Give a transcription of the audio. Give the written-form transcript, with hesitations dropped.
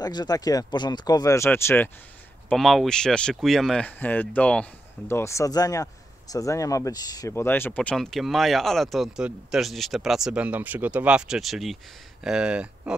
Także takie porządkowe rzeczy. Pomału się szykujemy do sadzenia. Sadzenie ma być bodajże początkiem maja, ale to też gdzieś te prace będą przygotowawcze, czyli no,